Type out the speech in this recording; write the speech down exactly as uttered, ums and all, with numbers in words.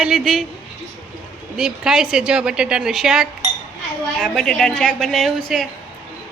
લીધી. દીપ ખાય છે જો બટેટાનું શાક. આ બટેટાનું શાક બનાવ્યું છે.